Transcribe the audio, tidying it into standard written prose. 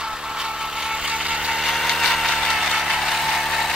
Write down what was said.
(no speech)